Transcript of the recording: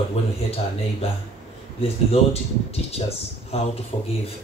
When we hate our neighbor, let the Lord teach us how to forgive.